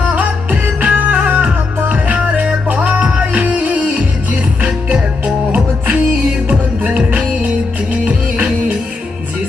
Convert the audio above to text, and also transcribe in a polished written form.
हाथ ना पाया रे भाई, जिसके पहुंची बंधनी थी।